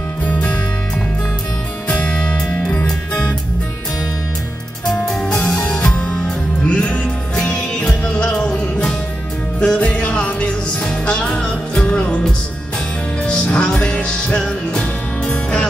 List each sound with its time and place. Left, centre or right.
0.2 s music: left
1.9 s music: centre
4.8 s music: centre